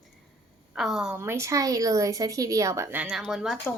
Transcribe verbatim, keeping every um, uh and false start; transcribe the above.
เอ่อไม่ใช่เลยซะทีเดียวแบบนั้นนะมนว่าตรง